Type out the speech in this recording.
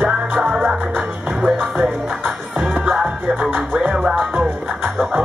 Giants are rocking in the USA. It seems like everywhere I go, the